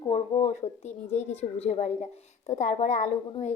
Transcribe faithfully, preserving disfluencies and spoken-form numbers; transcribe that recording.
করবো সত্যি নিজেই কিছু বুঝে পারি না। তো তারপরে আলুগুলো।